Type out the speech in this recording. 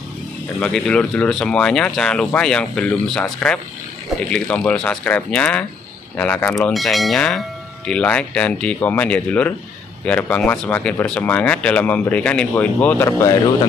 Dan bagi dulur-dulur semuanya, jangan lupa yang belum subscribe, diklik tombol subscribe-nya, nyalakan loncengnya, di like dan di komen ya dulur, biar Bang Mas semakin bersemangat dalam memberikan info-info terbaru.